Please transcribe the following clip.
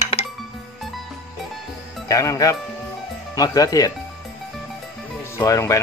จากนั้นครับ มะเขือเทศ ซอยลงไป